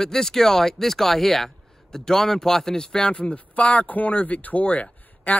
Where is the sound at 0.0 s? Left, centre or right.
Centre.